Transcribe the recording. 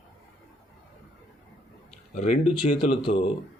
రెండు చేతులతో.